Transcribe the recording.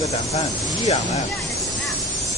个单盘一样的。